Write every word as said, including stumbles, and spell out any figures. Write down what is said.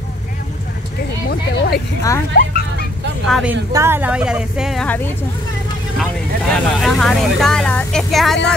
Que es el monte hoy. Ah, aventada la va a ir a decir esa bicha. Aventada. Ajá, aventada. Es que esa no.